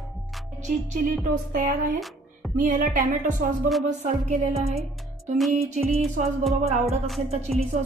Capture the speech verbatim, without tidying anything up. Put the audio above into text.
चीज chilli toast तयार आहे. मी याला टॅमॅटो सॉस बरोबर सर्व केलेलं आहे. तुम्ही चिली सॉस बरोबर आवडत असेल तर चिली सॉस.